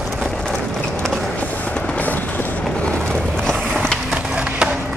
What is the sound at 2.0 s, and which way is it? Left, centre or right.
Train, left.